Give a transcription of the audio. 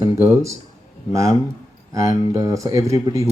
And girls, ma'am, and for everybody who.